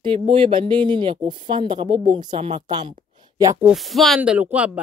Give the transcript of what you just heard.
Te, boyeba ndenge nini ya kofandaka, bobongisa makambo ya kofanda lokola.